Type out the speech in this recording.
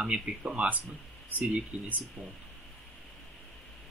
A minha perca máxima seria aqui nesse ponto.